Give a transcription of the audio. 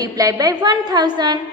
Multiply by 1000.